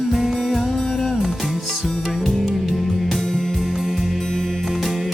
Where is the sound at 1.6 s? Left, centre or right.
Centre.